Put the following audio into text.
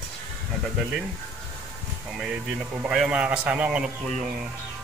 Na dadalhin. Kung may idea na po ba kayo, mga kasama, kung ano po yung